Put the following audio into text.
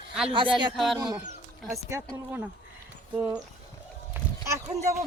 আজকে আর তুলবো না, আজকে আর তুলবো না। তো এখন যাবো।